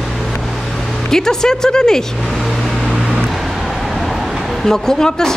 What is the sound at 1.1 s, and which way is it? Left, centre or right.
Speech, centre.